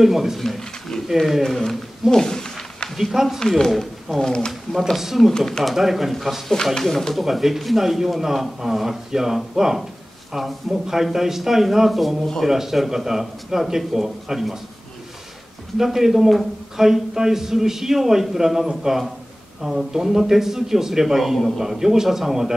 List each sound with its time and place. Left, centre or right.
0.0 s speech: centre
0.4 s speech: centre
1.0 s speech: centre
3.0 s speech: centre
3.3 s speech: centre
4.2 s speech: centre
4.5 s speech: centre
6.5 s speech: centre
15.8 s speech: centre